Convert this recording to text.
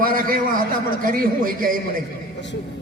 રાખે એવા હતા, પણ કરી હું હોય કે એ મને.